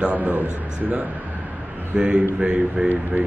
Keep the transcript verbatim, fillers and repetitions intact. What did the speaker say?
Dumbbells. See that? Very, very, very, very.